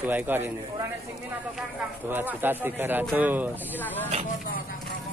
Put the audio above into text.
Dua ekor ini. 2.300.000.